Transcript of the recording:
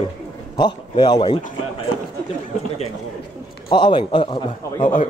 嚇，你阿榮？係啊，即係唔出得鏡嗰個。阿榮，啊唔係，阿。